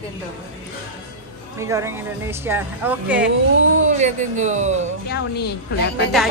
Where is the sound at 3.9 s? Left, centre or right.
Right.